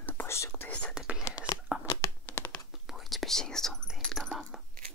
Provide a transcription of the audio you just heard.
Boşlukta hissedebiliriz ama bu hiçbir şeyin sonu değil, tamam mı?